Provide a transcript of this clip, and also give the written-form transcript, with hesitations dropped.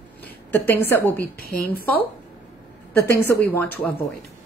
The things that will be painful, the things that we want to avoid.